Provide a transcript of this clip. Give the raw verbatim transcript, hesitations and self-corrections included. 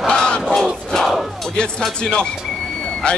Bahnhof klaut. Und jetzt hat sie noch.